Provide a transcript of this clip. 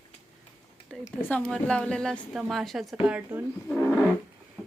तर इथं समोर लावलेलं असतं माशाचं कार्टून.